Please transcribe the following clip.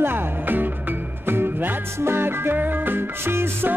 That's my girl, she's so.